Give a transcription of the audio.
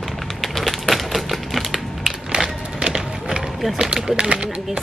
Gasuk itu udah enak guys.